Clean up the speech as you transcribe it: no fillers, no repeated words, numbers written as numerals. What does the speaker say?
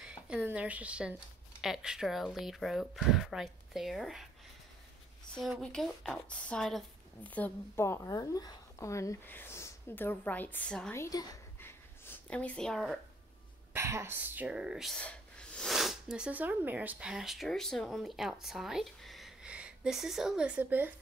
And then there's just an extra lead rope right there. So we go outside of the barn on the right side, and we see our pastures. This is our mare's pasture, so on the outside. This is Elizabeth.